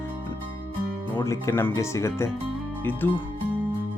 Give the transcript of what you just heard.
ನೋಡಲಿಕ್ಕೆ ನಮಗೆ ಸಿಗುತ್ತೆ. ಇದು.